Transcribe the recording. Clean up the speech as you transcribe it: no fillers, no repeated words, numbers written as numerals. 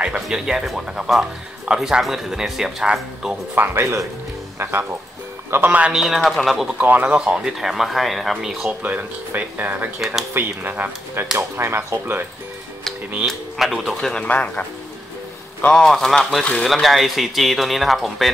แบบเยอะแยะไปหมดนะครับ ก็เอาที่ชาร์จมือถือเนี่ยเสียบชาร์จตัวหูฟังได้เลยนะครับผมก็ประมาณนี้นะครับสำหรับอุปกรณ์แล้วก็ของที่แถมมาให้นะครับ มีครบเลยทั้งเคสทั้งฟิล์มนะครับกระจกให้มาครบเลย ทีนี้มาดูตัวเครื่องกันบ้างครับ ก็สำหรับมือถือลำไย 4G ตัวนี้นะครับ ผมเป็น